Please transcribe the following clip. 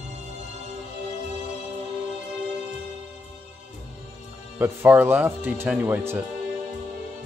But far left detenuates it.